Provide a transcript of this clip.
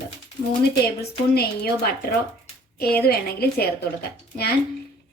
3 table spoon നെയ്യോ ബട്ടറോ ഏത് വേണമെങ്കിലും ചേർത്ത് കൊടുക്കാം. ഞാൻ